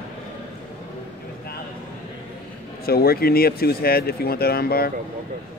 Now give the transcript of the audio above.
So work your knee up to his head if you want that armbar.